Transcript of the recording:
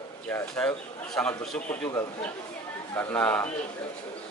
Ya, saya sangat bersyukur juga karena.